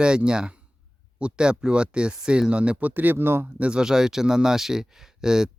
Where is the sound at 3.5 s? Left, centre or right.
Right.